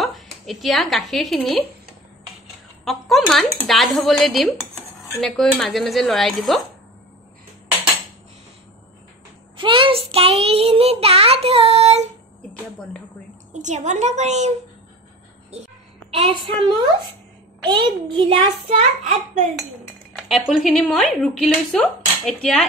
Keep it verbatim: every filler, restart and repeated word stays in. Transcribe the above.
এতিয়া গাখীৰখিনি অকণমান ডাঠ হ'বলৈ দিম, এনেকৈ মাজে মাজে লৰাই দিব। ফ্ৰেণ্ডছ, গাখীৰখিনি ডাঠ হ'ল। এতিয়া বন্ধ কৰিম। এতিয়া বন্ধ কৰিম। এচামুচ এই গিলাচত এপল দিম। এপলখিনি মই ৰুকি লৈছোঁ। এতিয়া।